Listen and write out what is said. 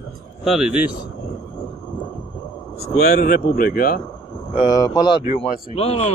Tady, this. Square Republic, yeah? Palladium, I think. No.